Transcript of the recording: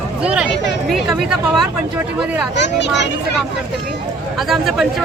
जोराने. मी कविता पवार, पंचवटीमध्ये राहते. मी महाराष्ट्राचं काम करते. मी आज आमचं.